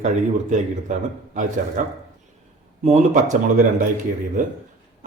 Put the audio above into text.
കഴുകി വൃത്തിയാക്കിയെടുത്താണ്, അത് ചേർക്കാം. 3 പച്ചമുളക് രണ്ടായി കീറിയത്.